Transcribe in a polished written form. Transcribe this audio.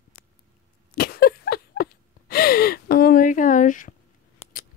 Oh my gosh.